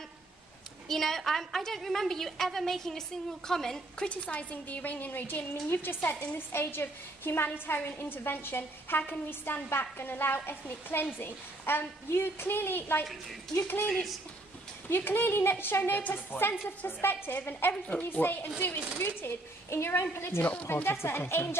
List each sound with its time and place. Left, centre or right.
0.8 s a woman's voice: centre
4.0 s a woman's voice: left
5.5 s a woman's voice: left
14.9 s a woman's voice: left
17.8 s a child's voice: left
18.2 s a woman's voice: left
18.9 s a woman's voice: left